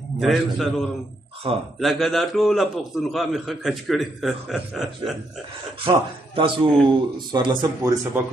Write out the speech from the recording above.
دریم، څلورم. ښه. لکه دا ټوله پښتونخوا مې ښه کچ کړې. ښه، تاسو 14 پورې سبق.